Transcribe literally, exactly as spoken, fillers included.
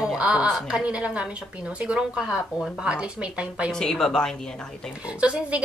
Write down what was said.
Uh, kanina lang namin siya pinost. Siguro kahapon, baka at least may time pa yung Kasi iba baka hindi na nakita yung post. So, since di